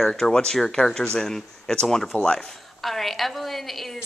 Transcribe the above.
Character. What's your characters in It's a Wonderful Life? All right, Evelyn is